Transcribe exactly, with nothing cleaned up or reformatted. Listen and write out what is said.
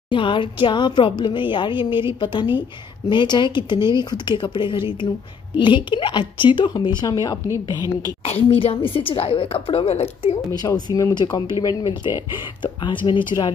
यार क्या प्रॉब्लम है यार ये मेरी, पता नहीं, मैं चाहे कितने भी खुद के कपड़े खरीद लूँ, लेकिन अच्छी तो हमेशा मैं अपनी बहन की अलमीरा में से चुराए हुए कपड़ों में लगती हूँ, हमेशा उसी में मुझे कॉम्प्लीमेंट मिलते हैं। तो आज मैंने चुरा।